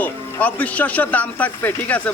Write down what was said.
অবিশ্বাস্য দাম থাকবে, ঠিক আছে।